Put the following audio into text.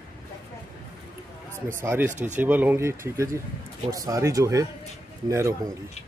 इसमें सारी स्ट्रेचेबल होंगी, ठीक है जी, और सारी जो है नैरो होंगी।